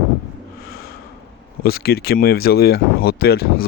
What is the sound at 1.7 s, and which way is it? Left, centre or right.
Speech, left.